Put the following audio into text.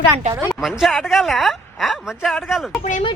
అంటాడు. మంచి ఆటగాళ్ళ, మంచి ఆటగాళ్ళు. ఇప్పుడేమో.